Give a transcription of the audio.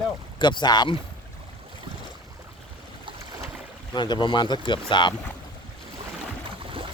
เกือบ3น่าจะประมาณสักเกือบ3